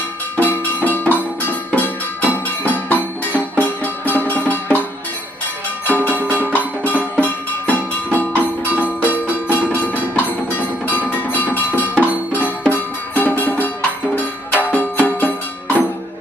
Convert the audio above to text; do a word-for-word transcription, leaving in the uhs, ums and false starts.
(no speech)